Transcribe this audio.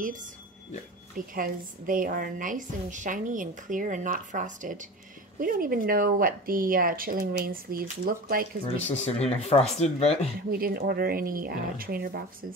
Yeah. Because they are nice and shiny and clear and not frosted. We don't even know what the Chilling Reign sleeves look like because we're just assuming they're frosted, but we didn't order any trainer boxes.